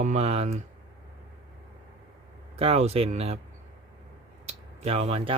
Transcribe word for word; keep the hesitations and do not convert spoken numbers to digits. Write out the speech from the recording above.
ประมาณ เก้า เซนนะครับ ยาวประมาณ